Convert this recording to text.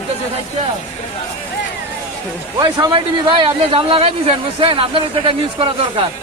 ওই সময় টিভি ভাই, আপনি জাম লাগাই দিয়েছেন, বুঝছেন? আপনার এটা নিউজ করা দরকার।